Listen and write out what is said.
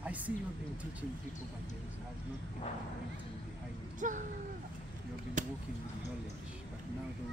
I see you have been teaching people, but there has not been an anointing behind you. You have been walking with knowledge, but now the